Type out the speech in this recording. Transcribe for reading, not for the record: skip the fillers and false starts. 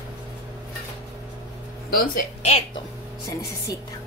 Entonces, esto se necesita.